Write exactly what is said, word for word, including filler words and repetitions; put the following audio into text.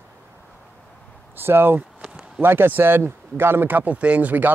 So, like I said, got him a couple things. We got